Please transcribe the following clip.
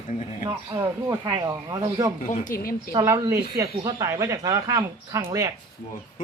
เนาะเออคือว่าไทยออกเนาะท่านผู้ชม วงกี่เมมเต็ม ตอนเราเลขเสียผูกเข้าตายมาจากสารคามครั้งแรก บ่